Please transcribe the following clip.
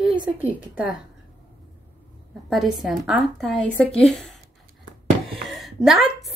Que é isso aqui que tá aparecendo? Ah, tá, é isso aqui. That's